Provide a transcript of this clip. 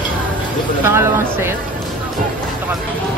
Pangalawang set. Ito kami.